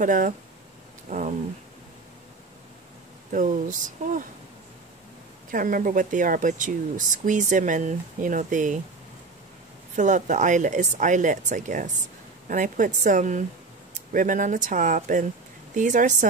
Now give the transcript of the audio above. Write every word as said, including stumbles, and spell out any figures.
Put a um, those, oh, can't remember what they are, but you squeeze them and you know they fill out the eyelet. It's eyelets, I guess. And I put some ribbon on the top, and these are some.